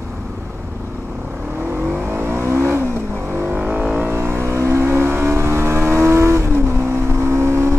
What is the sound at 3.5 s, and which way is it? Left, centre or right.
Vehicle, right.